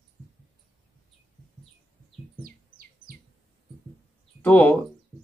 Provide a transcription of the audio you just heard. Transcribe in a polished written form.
तो।